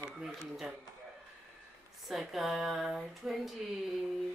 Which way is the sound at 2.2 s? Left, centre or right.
Centre.